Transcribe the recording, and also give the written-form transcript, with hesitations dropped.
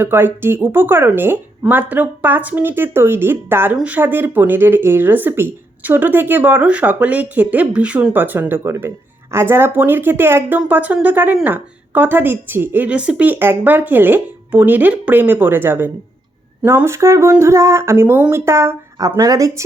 কয়েকটি উপকরণে মাত্র 5 মিনিটে তৈরি দারুণ স্বাদের পনিরের এই রেসিপি ছোট থেকে বড় সকলেই খেতে ভীষণ পছন্দ করবেন। আর যারা পনির খেতে একদম পছন্দ করেন না, কথা দিচ্ছি এই রেসিপি একবার খেলে পনিরের প্রেমে পড়ে যাবেন। নমস্কার বন্ধুরা, আমি মৌমিতা, আপনারা দেখছেন।